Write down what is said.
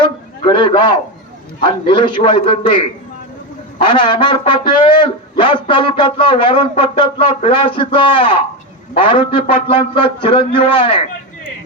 कडेगाव आणि निलेश वायदंडे आणि अमर पाटील याच तालुक्यातला वारणपट्ट्यातला बिळाशीचा मारुती पाटलांचा चिरंजीव आहे.